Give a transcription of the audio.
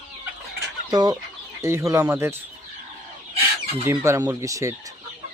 তো এই হলো আমাদের ডিম পাড়া মুরগির শেড।